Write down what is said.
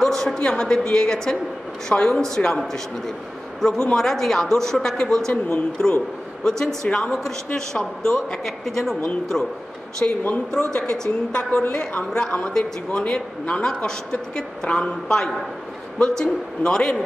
আদর্শটি আমাদের দিয়ে গেছেন স্বয়ং শ্রীরামকৃষ্ণদেব। প্রভু মহারাজ এই আদর্শটাকে বলছেন মন্ত্র। বলছেন শ্রীরামকৃষ্ণের শব্দ এক একটি যেন মন্ত্র। সেই মন্ত্র যাকে চিন্তা করলে আমরা আমাদের জীবনের নানা কষ্ট থেকে ত্রাণ পাই। বলছেন নরেন।